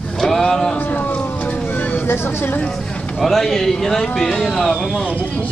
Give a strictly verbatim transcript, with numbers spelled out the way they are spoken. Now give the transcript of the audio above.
Voilà. La sorcellerie. Voilà, il y, y en a épais, hein, il y en a vraiment beaucoup.